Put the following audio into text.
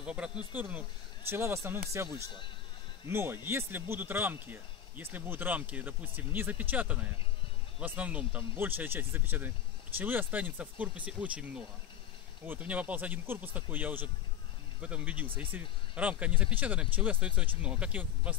В обратную сторону пчела в основном вся вышла. Но если будут рамки, допустим, не запечатанные, в основном там большая часть не запечатанных, пчелы останется в корпусе очень много. Вот, у меня попался один корпус такой, я уже в этом убедился. Если рамка не запечатанная, пчелы остается очень много. Как и в